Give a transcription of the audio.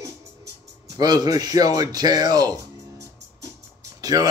First was show and tell. Chill.